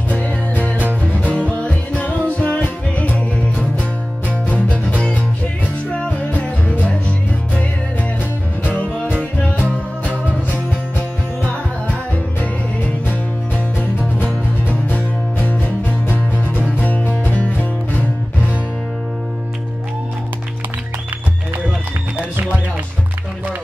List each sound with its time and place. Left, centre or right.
0.2 s music: left
9.4 s music: left
14.7 s music: left